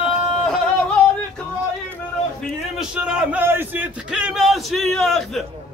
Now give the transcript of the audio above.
Wa liqḍa imrax yimecraɛ ma ysi tqima cciyaxt.